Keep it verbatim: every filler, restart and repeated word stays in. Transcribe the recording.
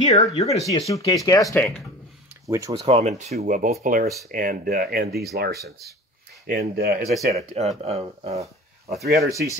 Here, you're gonna see a suitcase gas tank, which was common to uh, both Polaris and, uh, and these Larsons. And uh, as I said, a, a, a, a three hundred C C.